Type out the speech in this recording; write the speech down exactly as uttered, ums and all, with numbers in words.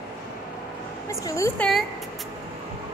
Mister Luther.